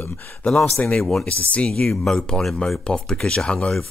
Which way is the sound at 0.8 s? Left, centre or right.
Centre.